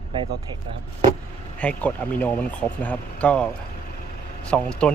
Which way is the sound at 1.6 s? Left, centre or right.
Centre.